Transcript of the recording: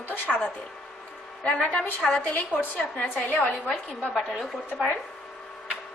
মতো সাদা তেল। রান্নাটা আমি সাদা তেলেই করছি, আপনারা চাইলে অলিভ অয়েল কিংবা বাটারেও করতে পারেন।